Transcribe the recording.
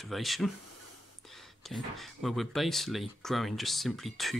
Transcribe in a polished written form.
Cultivation, okay, where we're basically growing just simply two